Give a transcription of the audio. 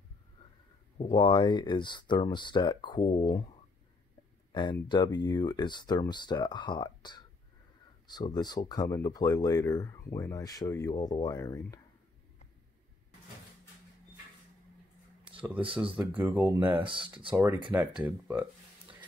Y is thermostat cool, and W is thermostat hot. So this will come into play later when I show you all the wiring. So this is the Google Nest. It's already connected, but